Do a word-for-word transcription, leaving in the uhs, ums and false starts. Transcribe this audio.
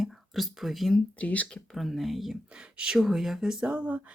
Розповім трішки про неї. З чого я в'язала.